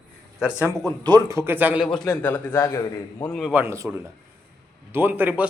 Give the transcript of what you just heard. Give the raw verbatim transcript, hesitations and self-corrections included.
जर शंभूकून दोन ठोके चांगले बसले ना त्याला, ते जागेवर येईल, म्हणून मी भांडणं सोडू ना. दोन तरी बस.